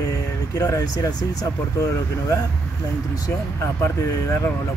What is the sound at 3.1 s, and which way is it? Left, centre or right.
Speech, left.